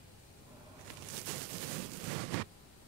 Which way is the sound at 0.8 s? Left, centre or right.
Right.